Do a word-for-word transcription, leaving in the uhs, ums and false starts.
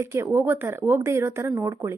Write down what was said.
ಹೋಗೋ ಥರ, ಹೋಗದೆ ಇರೋ ಥರ ನೋಡ್ಕೊಳ್ಳಿ.